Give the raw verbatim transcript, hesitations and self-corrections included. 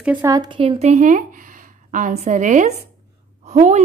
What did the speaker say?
के साथ खेलते हैं? Answer is Holi.